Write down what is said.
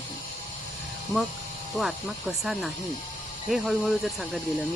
मग तो आत्मा कसा नाही हे हळूहळू जर सांगत गेलं मी.